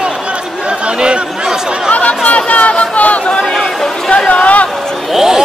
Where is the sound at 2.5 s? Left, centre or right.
Left.